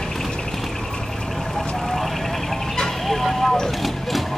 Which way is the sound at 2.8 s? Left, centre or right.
Centre.